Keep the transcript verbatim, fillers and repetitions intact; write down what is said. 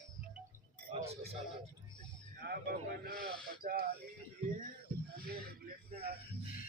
ના બાપા ના, પચાસ. અને.